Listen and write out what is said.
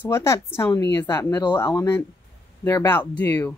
So what that's telling me is that middle element, they're about due.